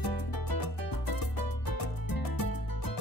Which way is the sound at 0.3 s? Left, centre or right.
Left.